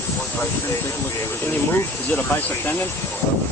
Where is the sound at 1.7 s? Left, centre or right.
Left.